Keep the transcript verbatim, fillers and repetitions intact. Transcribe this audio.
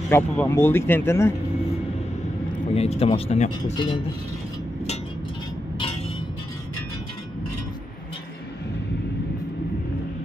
Yopib ham bo'ldik tentini. Qolgan ikkita mashinani yopib qo'ysak endi.